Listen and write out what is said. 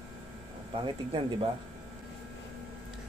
Pangit tignan, di ba?